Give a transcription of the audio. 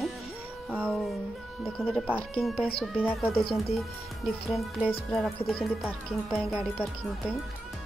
ଆଉ ଦେଖନ୍ତୁ, ଏଠି ପାର୍କିଂ ପାଇଁ ସୁବିଧା କରିଦେଇଛନ୍ତି, ଡିଫରେଣ୍ଟ ପ୍ଲେସ୍ ପୁରା ରଖିଦେଇଛନ୍ତି ପାର୍କିଂ ପାଇଁ, ଗାଡ଼ି ପାର୍କିଂ ପାଇଁ।